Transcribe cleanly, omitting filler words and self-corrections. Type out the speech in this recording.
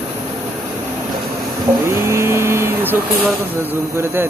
এই চোখে মারতেছে, জুম করে দেয়।